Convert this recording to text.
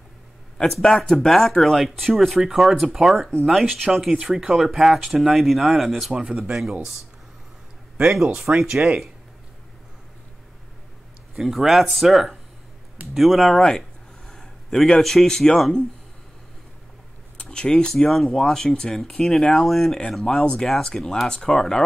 That's back-to-back or like 2 or 3 cards apart. Nice chunky 3-color patch to 99 on this one for the Bengals. Bengals, Frank J. Congrats, sir. Doing all right. Then we got a Chase Young. Chase Young, Washington, Keenan Allen, and Myles Gaskin, last card. All